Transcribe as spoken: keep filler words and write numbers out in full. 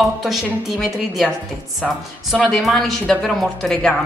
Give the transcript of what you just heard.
otto centimetri di altezza. Sono dei manici davvero molto eleganti.